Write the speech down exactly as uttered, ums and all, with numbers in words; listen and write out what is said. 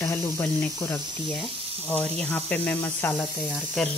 कटहल उबलने को रख दिया है और यहाँ पे मैं मसाला तैयार कर।